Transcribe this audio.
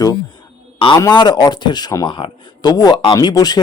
আমার অর্থের সমাহার, তবুও আমি বসে।